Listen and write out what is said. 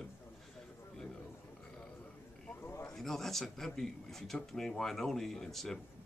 You know, that'd be, if you took the name Wynonie and said